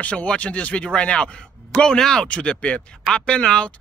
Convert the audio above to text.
Watching this video right now, go now to the pit, up and out.